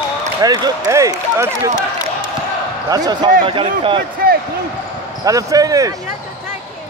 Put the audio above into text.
Hey, good. Hey, that's good. That's what I'm talking about. Gotta cut. Good take, Luke. Gotta finish. You have to take it.